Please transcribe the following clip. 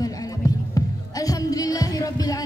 Alamin. Alhamdulillahirabbil.